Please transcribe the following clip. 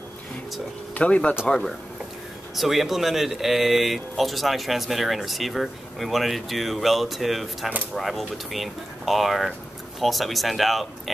So tell me about the hardware. So we implemented a ultrasonic transmitter and receiver, and we wanted to do relative time of arrival between our pulse that we send out.